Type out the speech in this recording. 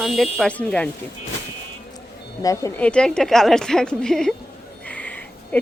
100% guarantee. দেখেন, এটা একটা কালার থাকবে।